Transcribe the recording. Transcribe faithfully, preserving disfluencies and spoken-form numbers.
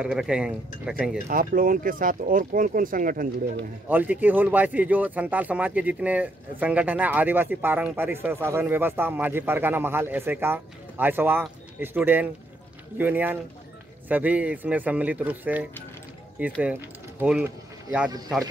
रखेंगे रखेंगे। आप लोगों के साथ और कौन कौन संगठन जुड़े हुए हैं? ऑलचिकी हुल बाईसी जो संताल समाज के जितने संगठन है, आदिवासी पारंपरिक शासन व्यवस्था, माझी परगना महाल, एसेका, आयसवा, स्टूडेंट यूनियन, सभी इसमें सम्मिलित रूप से इस हुल या झारखंड।